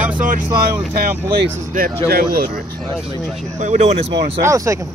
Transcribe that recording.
I'm Sergeant Sloan with the town police. This is Deputy Joe Woodrich. Nice to meet you. What are we doing this morning, sir? I was taking